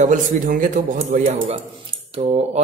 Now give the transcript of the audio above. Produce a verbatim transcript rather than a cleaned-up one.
Double speed होंगे तो बहुत बढ़िया होगा। तो।